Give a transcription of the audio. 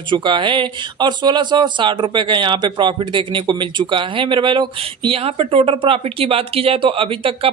चुका है और 1660 रुपये का यहाँ पे प्रॉफिट देखने को मिल चुका है। मेरे भाई लोग, यहाँ पे टोटल प्रॉफिट की बात की जाए तो अभी तक का।